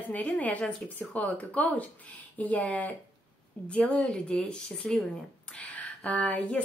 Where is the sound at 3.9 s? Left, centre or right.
Centre.